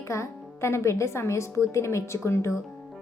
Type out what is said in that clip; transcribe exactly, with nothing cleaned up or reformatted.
ఇక తన బిడ్డ సమయస్ఫూర్తిని మెచ్చుకుంటూ.